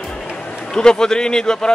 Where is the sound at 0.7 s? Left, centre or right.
Centre.